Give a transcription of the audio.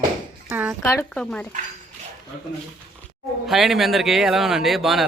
కడుక్కో మరి. హాయ్ అండి, మీ అందరికీ ఎలా ఉన్నానండి? బాగున్నారా?